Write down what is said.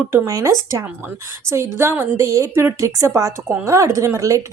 2 minus term 1. So இதுதான் வந்து ஏபியோட ட்ரிக்ஸை பார்த்துக்கோங்க. அடுத்து நம்ம ரிலேட்டட்.